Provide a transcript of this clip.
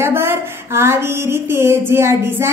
બરાબર? આવી રીતે જે આ ડિઝાઇન.